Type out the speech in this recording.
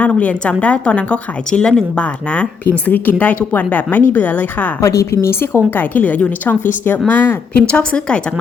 น้าโรงเรียนจำได้ตอนนั้นเขาขายชิ้นละ 1 บาทนะ พิมพ์ซื้อกินได้ทุกวันแบบไม่มีเบื่อเลยค่ะ พอดีพิมพ์มีซี่โครงไก่ที่เหลืออยู่ในช่องฟรีซเยอะมาก พิมพ์ชอบซื้อไก่จาก